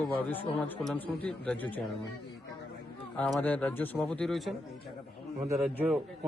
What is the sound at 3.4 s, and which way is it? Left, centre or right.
A man's voice, centre.